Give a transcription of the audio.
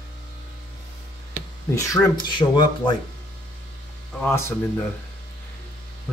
These shrimp show up like awesome in the.